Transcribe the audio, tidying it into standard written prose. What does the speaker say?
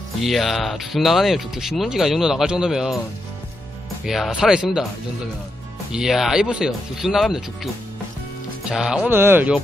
이야, 쭉쭉 나가네요. 쭉쭉. 신문지가 이 정도 나갈 정도면, 이야, 살아있습니다. 이 정도면. 이야, 이 보세요. 쭉쭉 나갑니다. 쭉쭉. 자, 오늘 요